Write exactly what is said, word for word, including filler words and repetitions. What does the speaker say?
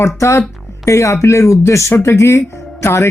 অর্থাৎ এই আপিলের উদ্দেশ্যটা কি? তারেক।